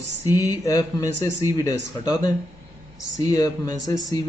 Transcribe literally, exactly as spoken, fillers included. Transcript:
C F में से C B dash हटा दें, सी एफ में से सी।